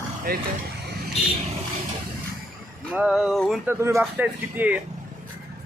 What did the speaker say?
मग ऊन तर तुम्ही बघतायच किती आहे.